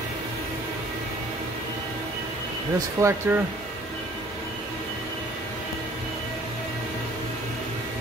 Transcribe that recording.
This collector.